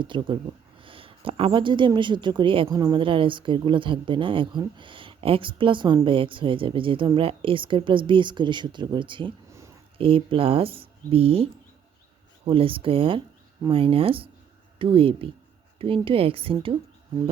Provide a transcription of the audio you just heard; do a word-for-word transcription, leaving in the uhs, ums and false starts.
সূত্র করব। তো আবার যদি আমরা সূত্র করি, এখন আমাদের আর স্কোয়ারগুলো থাকবে না, এখন x plus one by x হয়ে যাবে, যেহেতু আমরা এ square plus B স্কোয়ারের সূত্র করছি। A plus B whole square minus two A B, two into x into.